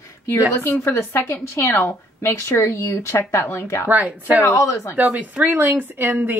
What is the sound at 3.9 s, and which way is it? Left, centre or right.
Speech, right.